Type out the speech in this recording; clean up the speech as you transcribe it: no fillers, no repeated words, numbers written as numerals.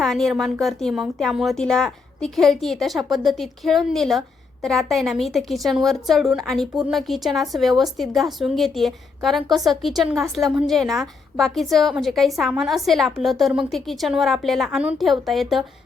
निर्माण करते. मग त्यामुळं तिला ती खेळती तशा पद्धतीत खेळून दिलं. तर आता आहे ना मी इथं किचनवर चढून आणि पूर्ण किचन असं व्यवस्थित घासून घेते, कारण कसं किचन घासलं म्हणजे ना बाकीचं म्हणजे काही सामान असेल आपलं तर मग ते किचनवर आपल्याला आणून ठेवता येतं.